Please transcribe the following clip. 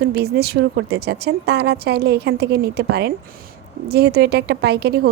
Business শুরু করতে চাচ্ছেন তারা চাইলে এখান থেকে নিতে পারেন, যেহেতু এটা একটা পাইকারি।